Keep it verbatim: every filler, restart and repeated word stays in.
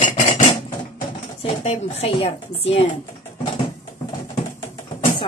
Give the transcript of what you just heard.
تيطيب مخير مزيان.